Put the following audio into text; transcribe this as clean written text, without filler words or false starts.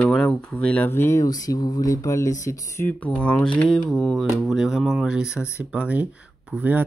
Voilà, vous pouvez laver, ou si vous voulez pas le laisser dessus pour ranger, vous voulez vraiment ranger ça séparé, vous pouvez.